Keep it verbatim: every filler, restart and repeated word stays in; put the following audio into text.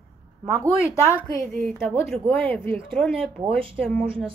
Могу и так, и, и того другое, в электронной почте можно.